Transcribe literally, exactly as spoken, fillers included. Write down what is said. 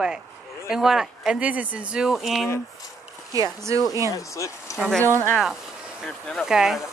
And what? And this is zoom in here, zoom in, and Okay. zoom out. Okay.